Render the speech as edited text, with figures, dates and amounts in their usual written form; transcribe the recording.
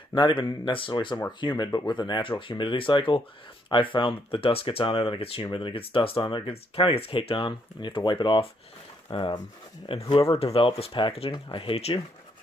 Not even necessarily somewhere humid, but with a natural humidity cycle. I found that the dust gets on there, then it gets humid, then it gets dust on there, it kind of gets caked on, and you have to wipe it off. And whoever developed this packaging, I hate you.